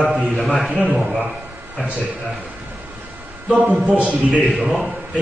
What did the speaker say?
La macchina nuova, accetta. Dopo un po' si rivedono e